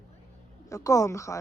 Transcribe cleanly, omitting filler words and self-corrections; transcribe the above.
Якого Михайла?